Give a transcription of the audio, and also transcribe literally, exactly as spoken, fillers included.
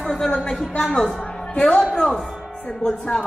De los mexicanos que otros se embolsaban.